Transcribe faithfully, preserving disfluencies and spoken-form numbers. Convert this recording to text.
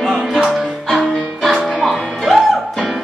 Ah, ah, ah, come on. Woo!